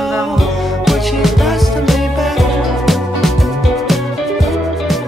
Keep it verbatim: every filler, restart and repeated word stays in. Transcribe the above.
What she does to me, babe.